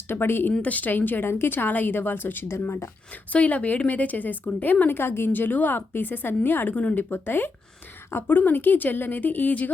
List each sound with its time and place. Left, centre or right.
0.1 s a woman's voice: left
0.6 s a woman's voice: left
3.3 s speech: left
6.7 s speech: left
7.1 s a woman's voice: left